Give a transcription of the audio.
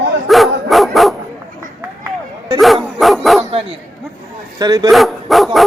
Companion. Sir, இது பேர்?